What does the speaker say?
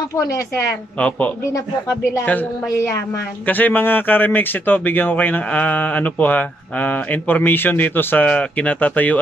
Po ne, sir. Opo. Hindi na po kabila yung mayayaman. Kasi mga ka-remix ito, bigyan ko kayo ng ano po ha, information dito sa kinatatayuan.